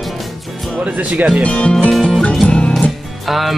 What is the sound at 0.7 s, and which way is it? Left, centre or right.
Speech, right.